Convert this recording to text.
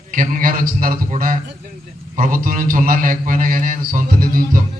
కిరణ్ గారు వచ్చిన తర్వాత కూడా ప్రభుత్వం నుంచి ఉన్నా లేకపోయినా కానీ ఆయన సొంత నిధులతో.